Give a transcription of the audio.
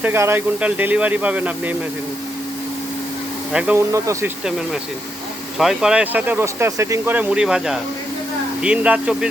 থেকে 2.5 quintal delivery পাবেন আপনি এই মেশিনে। একদম উন্নত সিস্টেমের মেশিন। 6 কড়াইয়ের সাথে রোস্টার সেটিং করে মুড়ি ভাজা, দিন রাত 24।